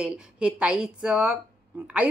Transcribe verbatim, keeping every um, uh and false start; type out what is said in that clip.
हे ताईचं.